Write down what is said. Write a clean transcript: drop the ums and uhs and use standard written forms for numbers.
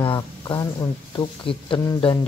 Gunakan untuk kitten dan.